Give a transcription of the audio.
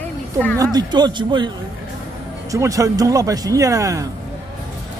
Tuaj mus nyob twj cuab tsis muaj chaw nroog loj pais siv nyiaj na.